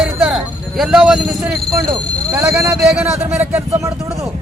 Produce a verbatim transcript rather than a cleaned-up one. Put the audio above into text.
ಇದ್ದಾರೆ. ಎಲ್ಲೋ ಒಂದು ಮಿಷನ್ ಇಟ್ಕೊಂಡು ಬೆಳಗನ ಬೇಗನ ಅದ್ರ ಮೇಲೆ ಕೆಲಸ ಮಾಡಿ ದುಡಿದು.